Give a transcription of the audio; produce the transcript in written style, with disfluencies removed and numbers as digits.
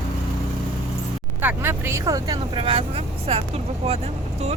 Так, ми приїхали, дитину привезли. Все, Артур виходить. Артур.